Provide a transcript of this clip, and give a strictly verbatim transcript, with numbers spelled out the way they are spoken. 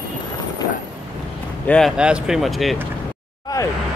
Yeah, that's pretty much it. Hi.